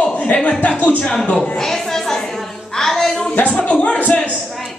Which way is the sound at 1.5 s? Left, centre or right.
Centre.